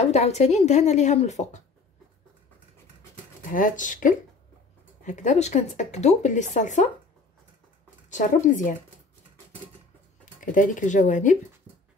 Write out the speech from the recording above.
عاوتاني ندهن عليها من الفوق بهذا الشكل هكذا باش كنتاكدوا باللي الصلصه تشرب مزيان. كذلك الجوانب.